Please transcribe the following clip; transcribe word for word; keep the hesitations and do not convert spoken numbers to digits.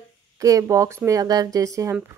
के बॉक्स में अगर जैसे हम।